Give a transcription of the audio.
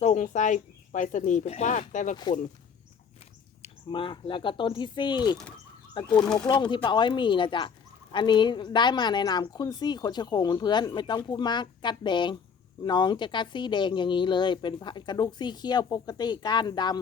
ส่งใส่ไปรษณีย์ไปฝากแต่ละคน มาแล้วก็ต้นที่สี่ ตระกูลหกล่งที่ป้าอ้อยมีนะจ๊ะอันนี้ได้มาในนามคุณซี่โคชโคงเพื่อนไม่ต้องพูดมากกัดแดง น้องจะกัดซี่แดงอย่างนี้เลย เป็นกระดูกซี่เขี้ยวปกติก้านดำ